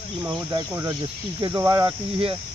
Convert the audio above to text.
महोदय को रजिस्ट्री के द्वारा की है।